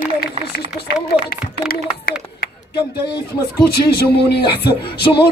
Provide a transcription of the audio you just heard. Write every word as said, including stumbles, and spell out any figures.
نغشش باش عمرك تسدل من حسن كم دايت مسكوتشي جمهوري أحسن جمهور.